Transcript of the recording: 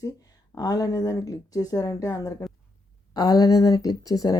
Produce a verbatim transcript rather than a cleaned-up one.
All అనే దాన్ని click చేశారంటే అందరికంటే ఆల్ అనే దాన్ని క్లిక్ చేశారంటే.